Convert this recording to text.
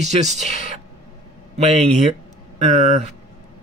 Just laying here.